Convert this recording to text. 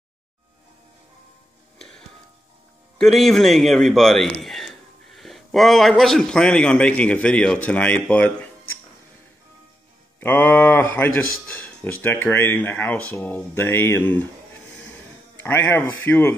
Good evening, everybody. Well, I wasn't planning on making a video tonight, but I just was decorating the house all day, and I have a few of